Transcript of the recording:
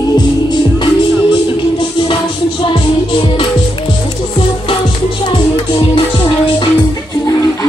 You can dust it off and try again. Dust yourself off and try again, try again.